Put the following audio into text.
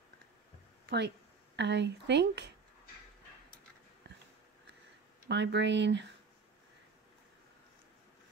Like, I think my brain.